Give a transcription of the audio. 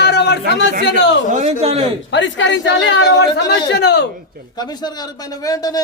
ఆరో వార్డు సమస్యను పరిష్కరించాలి. ఆరో వార్డు సమస్యను కమిషనర్ గారి పైన వెంటనే.